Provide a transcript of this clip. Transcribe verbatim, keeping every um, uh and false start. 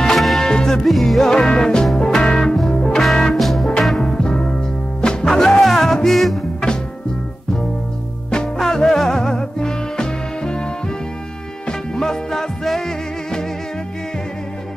Is to be your man. I love you. I love you. Must I say it again?